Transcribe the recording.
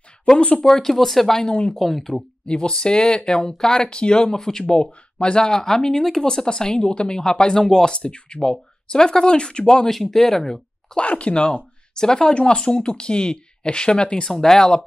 Vamos supor que você vai num encontro e você é um cara que ama futebol, mas a menina que você tá saindo, ou também o rapaz, não gosta de futebol. Você vai ficar falando de futebol a noite inteira, meu? Claro que não. Você vai falar de um assunto que chame a atenção dela.